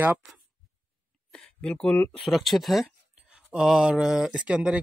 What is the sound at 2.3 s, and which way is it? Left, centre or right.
Speech, centre.